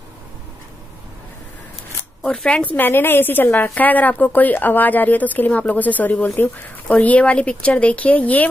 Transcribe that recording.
और फ्रेंड्स मैंने ना एसी चला रखा है, अगर आपको कोई आवाज आ रही है तो उसके लिए मैं आप लोगों से सॉरी बोलती हूँ। और ये वाली पिक्चर देखिए, ये।